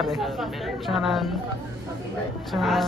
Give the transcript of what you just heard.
Chanan. Chanan.